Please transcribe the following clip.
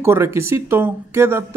Requisito, quédate.